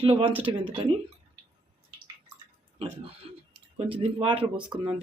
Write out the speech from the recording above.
వంచటం ఎందుకని అసలు కొంచెం దీనికి వాటర్ పోసుకుందాం.